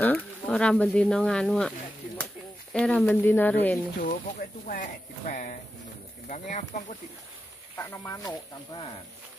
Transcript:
Hah? Ora bendina nganu kok. Ora bendina rene. Ijo pokoke tuwek dipek ngono lho. Timbange abang kok di takno manuk tambahan.